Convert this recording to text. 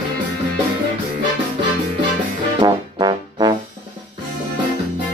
(no speech)